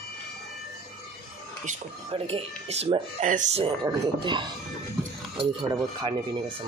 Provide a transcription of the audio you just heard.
इसको पकड़ के इसमें ऐसे रख देते हैं। और ये थोड़ा बहुत खाने पीने का सामान।